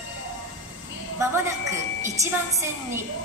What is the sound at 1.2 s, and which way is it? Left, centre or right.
A woman's voice, centre.